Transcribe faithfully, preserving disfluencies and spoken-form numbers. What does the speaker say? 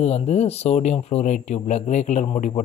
வந்து sodium fluoride டியூப்பில் grey colour மூடி போட்டு.